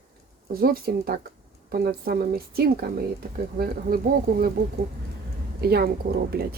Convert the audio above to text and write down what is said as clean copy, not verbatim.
Зовсім так понад самими стінками і таку глибоку-глибоку ямку роблять.